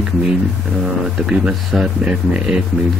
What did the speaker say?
मील तकरीबन 7 मिनट में 1 मील।